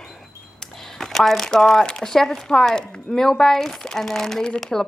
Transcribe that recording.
I've got a shepherd's pie meal base, and then these are killer